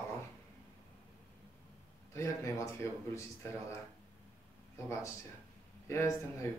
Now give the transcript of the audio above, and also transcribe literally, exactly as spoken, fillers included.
To jak najłatwiej obrócić tę rolę? Zobaczcie, ja jestem na